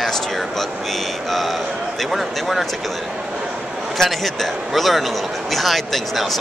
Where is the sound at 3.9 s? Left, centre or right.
Centre.